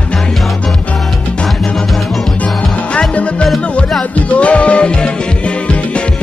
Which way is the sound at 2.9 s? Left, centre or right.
Left.